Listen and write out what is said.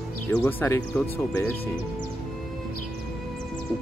Eu gostaria que todos soubessem o